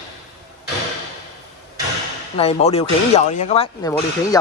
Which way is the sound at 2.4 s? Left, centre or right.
Centre.